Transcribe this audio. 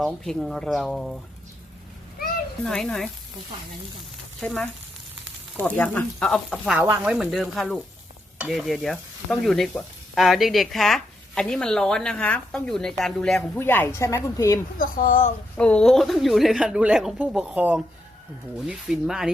ร้องเพลงเรา ไหนไหน ใช่ไหม กรอบยังอ่ะเอาฝาวางไว้เหมือนเดิมค่ะลูก เดี๋ยวเดี๋ยวเดี๋ยวต้องอยู่ในเด็กๆคะอันนี้มันร้อนนะคะ ต้องอยู่ในการดูแลของผู้ใหญ่ใช่ไหมคุณพิมพ์ ผู้ปกครอง โอ้ต้องอยู่ในการดูแลของผู้ปกครองโอ้โหนี่ฟินมาก.